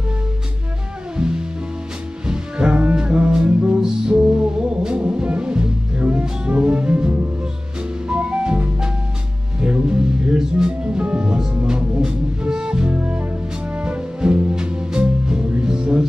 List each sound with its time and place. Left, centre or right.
1.1 s music: centre